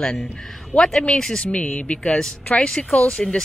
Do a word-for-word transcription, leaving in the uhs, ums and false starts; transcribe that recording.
What amazes me, because tricycles in the